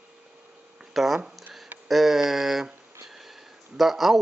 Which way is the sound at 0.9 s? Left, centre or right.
Centre.